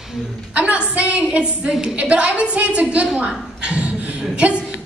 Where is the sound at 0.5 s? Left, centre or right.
Right.